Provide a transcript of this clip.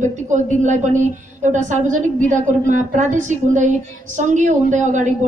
व्यक्तिको दिनलाई पनि एउटा सार्वजनिक बिदाको रूपमा प्रादेशिक हुँदै सङ्घीय हुँदै अगाडि।